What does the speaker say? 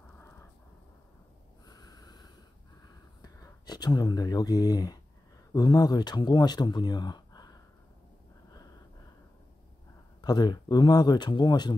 시청자분들, 여기 음악을 전공하시던 분이요. 다들 음악을 전공하시던